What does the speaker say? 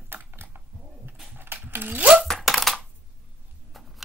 Whoop!